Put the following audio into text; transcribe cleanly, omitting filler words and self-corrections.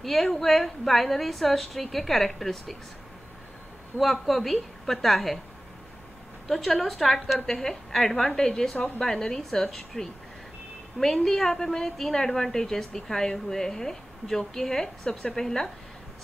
ये हुए binary search tree के कैरेक्टरिस्टिक्स, वो आपको अभी पता है। तो चलो स्टार्ट करते हैं advantages of binary search tree. Mainly यहाँ पे मैंने तीन एडवांटेजेस दिखाए हुए हैं, जो कि है सबसे पहला।